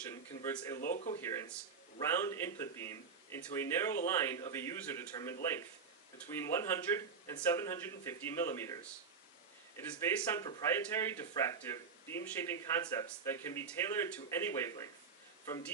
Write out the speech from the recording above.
Converts a low coherence, round input beam into a narrow line of a user-determined length, between 100 and 750 millimeters. It is based on proprietary diffractive beam shaping concepts that can be tailored to any wavelength, from